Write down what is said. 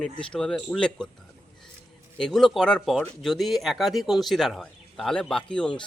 নির্দিষ্টভাবে উল্লেখ করতে হবে। এগুলো করার পর যদি একাধিক অংশীদার হয়, তাহলে বাকি।